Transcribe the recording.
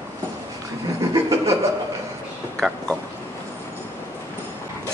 Kakong.